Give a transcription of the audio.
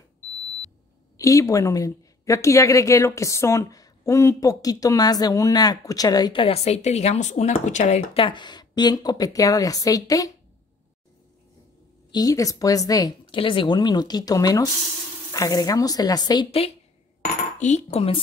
Y bueno, miren, yo aquí ya agregué lo que son un poquito más de una cucharadita de aceite, digamos una cucharadita bien copeteada de aceite. Y después de, ¿qué les digo? Un minutito menos, agregamos el aceite y comenzamos.